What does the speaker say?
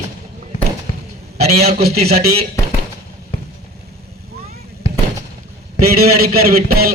आणि या कुस्तीसाठी पेडेवाडीकर विठ्ठल.